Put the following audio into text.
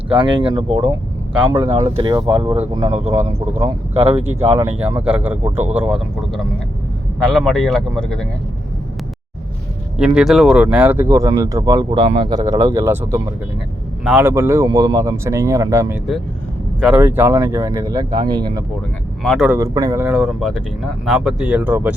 காங்கேயங்கன்று போடும். காம்பில் நாளும் தெளிவாக பால் வர்றதுக்கு உண்டான உத்தரவாதம் கொடுக்குறோம். கறவைக்கு கால் அணைக்காமல் கறக்கிற கூட்ட உத்தரவாதம் கொடுக்குறோமுங்க. நல்ல மடி இலக்கம் இருக்குதுங்க. இந்த இதில் ஒரு நேரத்துக்கு ஒரு 2 லிட்டர் பால் கூடாமல் கறக்கிற அளவுக்கு எல்லா சுத்தமும் இருக்குதுங்க. 4 பல்லு 9 மாதம் சினைங்க. ரெண்டாம் மீத்து. கறவை கால் அணைக்க வேண்டியதில்லை. காங்கேயங்கன்று போடுங்க. மாட்டோட விற்பனை விலை நிலவரம் பார்த்துட்டிங்கன்னா 47 ரூபா.